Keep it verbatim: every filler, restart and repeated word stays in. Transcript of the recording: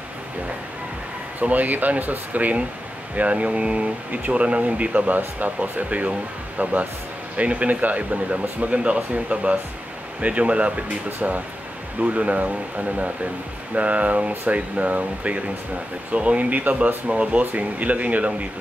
Yan. So makikita nyo sa screen, yan yung itsura ng hindi tabas, tapos ito yung tabas. Ayun yung pinagkaiba nila. Mas maganda kasi yung tabas, medyo malapit dito sa dulo ng ano natin, ng side ng fairings natin. So kung hindi tabas mga bossing, ilagay nyo lang dito.